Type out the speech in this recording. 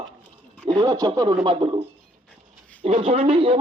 ఇదిగో చెప్తాను రెండు మాటలు. ఇక్కడ చూడండి.